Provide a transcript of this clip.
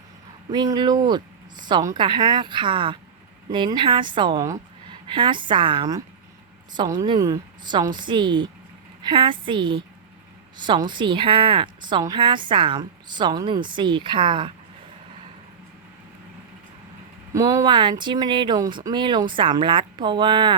วิ่งลูด2กับ5ค่ะ เน้น52 53 21 24 54 245 253 214ค่ะ เมื่อวานที่ไม่ได้ลงไม่ลงสามรัดเพราะว่า